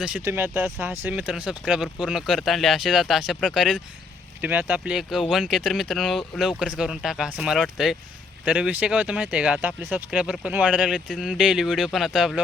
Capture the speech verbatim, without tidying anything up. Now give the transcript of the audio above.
जसे तुम्ही आता सहाशे मित्रांनो सबस्क्रायबर पूर्ण करत आणले, असेच आता अशा प्रकारे तुम्ही आता आपले एक वन के तर मित्रांनो लवकरच करून टाका असं मला वाटतंय. तर विषय काय होतं माहिती आहे का, आता आपले सबस्क्रायबर पण वाढायला लागले, ते डेली व्हिडिओ पण आता.